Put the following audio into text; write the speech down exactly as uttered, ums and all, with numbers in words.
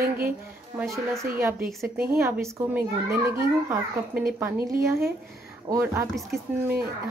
माशाल्लाह से ये आप देख सकते हैं। अब इसको मैं गूंदने लगी हूँ। हाफ कप मैंने पानी लिया है और आप इसके में।